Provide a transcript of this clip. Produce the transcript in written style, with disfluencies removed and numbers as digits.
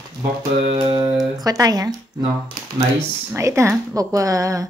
Bột Khoai tây hả? No, maïs. Maïs hả? Bột.